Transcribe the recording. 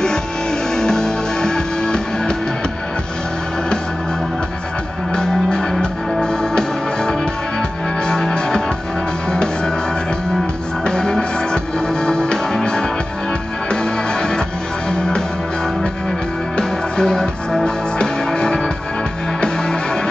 You got sounds foolish, but it's true. The time's come now you have to accept.